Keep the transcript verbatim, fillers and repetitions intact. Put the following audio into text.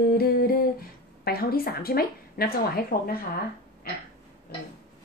ดื้อดื้อไปห้องที่ สาม ใช่ไหม นับจังหวะให้ครบนะคะ อ่ะ